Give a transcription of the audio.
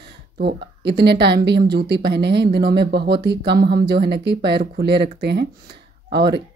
तो इतने टाइम भी हम जूती पहने हैं। इन दिनों में बहुत ही कम हम जो है ना कि पैर खुले रखते हैं। और।